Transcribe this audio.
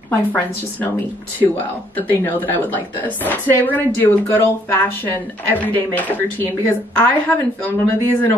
My friends just know me too well that they know that I would like this. Today we're gonna do a good old-fashioned everyday makeup routine because I haven't filmed one of these in a